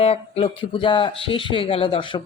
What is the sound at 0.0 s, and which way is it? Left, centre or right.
Speech, left.